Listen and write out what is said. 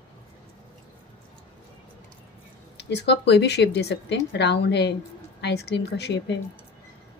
इसको आप कोई भी शेप दे सकते हैं, राउंड है, आइसक्रीम का शेप है।